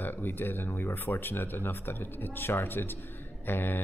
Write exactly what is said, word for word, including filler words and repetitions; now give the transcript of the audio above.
That we did, and we were fortunate enough that it, it charted. Uh,